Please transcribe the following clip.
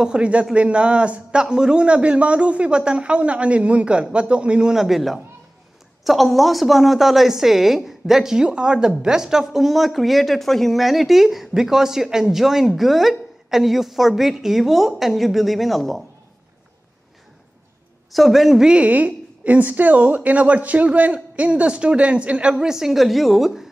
Ukhrijat linnas ta'muruna bil ma'rufi wa tanhauna 'anil munkar wa tu'minuna billah. So Allah subhanahu wa ta'ala is saying that you are the best of ummah created for humanity because you enjoin good and you forbid evil and you believe in Allah. So when we instill in our children, in the students, in every single youth,